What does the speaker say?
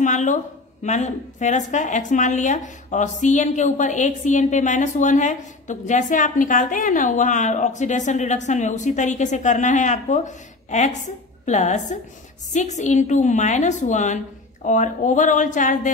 मान लो, मान फेरस का x मान लिया और Cn के ऊपर एक Cn पे -1 है, तो जैसे आप निकालते हैं ना वहां ऑक्सीडेशन रिडक्शन में, उसी तरीके से करना है आपको। X plus 6 into -1 और ओवरऑल चार्ज दे।